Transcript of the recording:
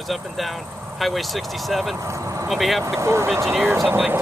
Up and down Highway 67. On behalf of the Corps of Engineers, I'd like